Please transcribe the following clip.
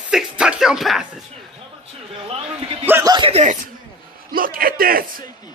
6 touchdown passes. Look at this. Look at this.